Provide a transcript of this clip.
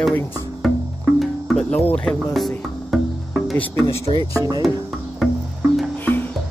Bearings. But Lord have mercy. It's been a stretch, you know.